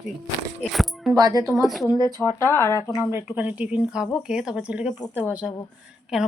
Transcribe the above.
বাজে তোমার সন্ধ্যে 6টা, আর এখন আমরা একটুখানি টিফিন খাবো, খেয়ে তারপর ছেলেকে পড়তে বসাবো। কেন?